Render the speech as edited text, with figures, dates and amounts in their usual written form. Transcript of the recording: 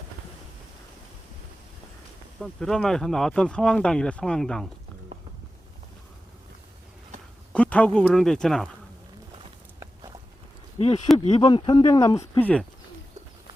어떤 드라마에서 나왔던 성황당이래, 성황당. 굿하고 그러는 데 있잖아. 이게 12번 편백나무 숲이지?